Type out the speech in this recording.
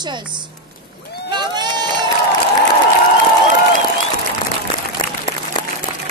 Pictures.